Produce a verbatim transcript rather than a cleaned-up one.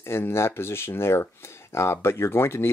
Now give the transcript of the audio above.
in that position there. Uh, but you're going to need